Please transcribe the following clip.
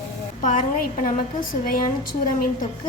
பாருங்கள், இப்போ நமக்கு சுவையான சூரை மீன் தொக்கு.